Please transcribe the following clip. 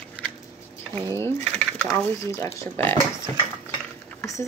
Okay, you can always use extra bags. This is